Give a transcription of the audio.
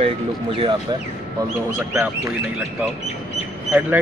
एक लुक मुझे आता है, ऑल्दो हो सकता है आपको ये नहीं लगता हो। हेडलाइट।